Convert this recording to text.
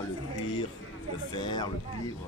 Le cuir, le fer, le cuivre.